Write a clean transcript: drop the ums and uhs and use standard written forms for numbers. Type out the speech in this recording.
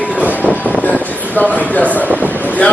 त्यांची सुद्धा माहिती असावी. या.